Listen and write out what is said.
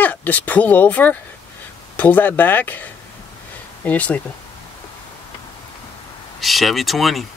Just pull over, pull that back, and you're sleeping. Chevy 20.